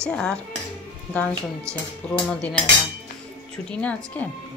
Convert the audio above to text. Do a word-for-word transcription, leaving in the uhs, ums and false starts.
আর গান শুনছে, পুরোনো দিনের গান। ছুটি না আজকে।